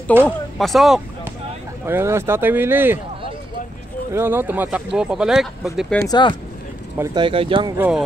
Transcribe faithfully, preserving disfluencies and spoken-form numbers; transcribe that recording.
Ito, pasok. Ayan na si Tatay Willie. Ayun, no, tumatakbo pabalik, magdepensa. Balik tayo kay Django.